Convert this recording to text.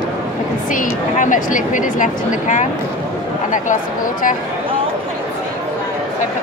I can see how much liquid is left in the can and that glass of water. I put